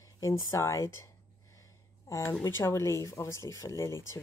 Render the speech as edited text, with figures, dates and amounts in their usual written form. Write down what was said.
inside, which I will leave obviously for Lily to